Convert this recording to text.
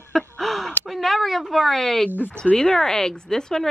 We never get 4 eggs. So these are our eggs. This one